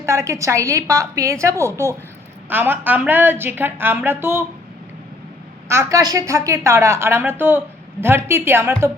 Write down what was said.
তারাকে চাইলেই পেয়ে যাব? তো আমরা তো আকাশে থাকে তারা, আর আমরা তো ধরতিতে, আমরা তো।